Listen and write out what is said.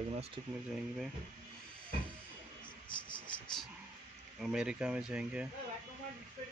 Diagnostic में जाएंगे, America में जाएंगे।